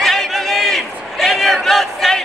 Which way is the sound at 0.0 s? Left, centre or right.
Centre.